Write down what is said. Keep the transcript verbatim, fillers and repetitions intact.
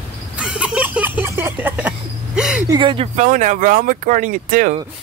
You got your phone out, bro. I'm recording it too.